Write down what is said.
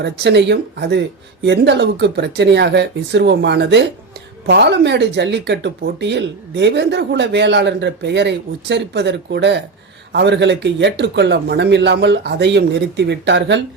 பிரச்சனையும் அது எந்த அளவுக்கு பிரச்சனையாக விசுருவமானது. பாலமேடு ஜல்லிக்கட்டு போட்டியில் தேவேந்திரகுல வேளாளர் என்ற பெயரை உச்சரிப்பதற்கூட அவர்களுக்கு ஏற்றுக்கொள்ள மனமில்லாமல் அதையும் நிறுத்திவிட்டார்கள்.